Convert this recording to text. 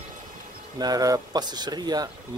Naar Pasticceria